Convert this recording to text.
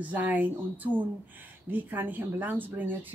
Sein und Tun, wie kann ich eine Balance bringen.